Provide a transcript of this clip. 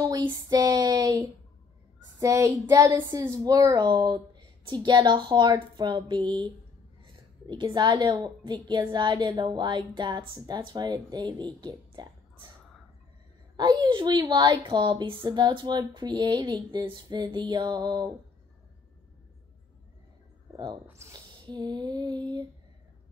We say Dennis's World to get a heart from me because I didn't like that, so that's why I didn't get that. I usually like hobbies, so that's why I'm creating this video. Okay.